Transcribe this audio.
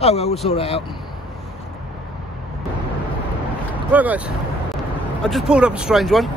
Oh well, we'll sort that out. Right guys, I've just pulled up a strange one.